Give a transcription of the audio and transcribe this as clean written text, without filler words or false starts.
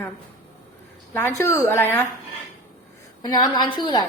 ร้านชื่ออะไรนะ น้ำร้านชื่ออะไร